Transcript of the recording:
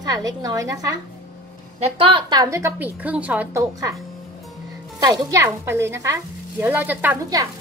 ค่ะเล็กน้อยนะคะ แล้วก็ตามด้วยกะปิครึ่งช้อนโต๊ะค่ะ ใส่ทุกอย่างลงไปเลยนะคะ เดี๋ยวเราจะตำทุกอย่าง